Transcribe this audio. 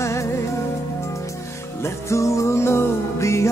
Let the world know beyond.